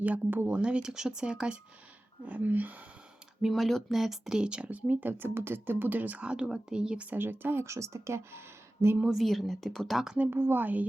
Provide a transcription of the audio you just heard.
Як було. Навіть якщо це якась мимолётная встреча, розумієте, ти будеш згадувати її все життя як щось таке неймовірне. Типу, так не буває.